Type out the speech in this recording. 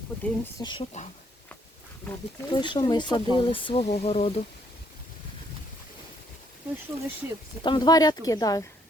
Подивимося, що там робиться. Той, що ми садили з свого городу. Той, що лишився. Там два рядки, да.